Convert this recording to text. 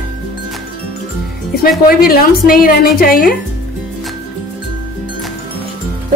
इसमें कोई भी लम्स नहीं रहनी चाहिए। तो